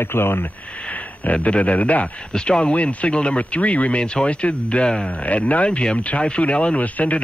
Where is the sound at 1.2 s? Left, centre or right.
Left.